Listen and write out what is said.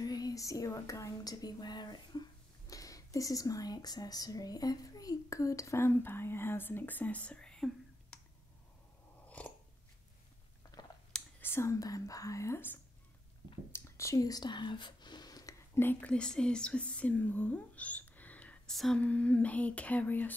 You are going to be wearing. This is my accessory. Every good vampire has an accessory. Some vampires choose to have necklaces with symbols. Some may carry a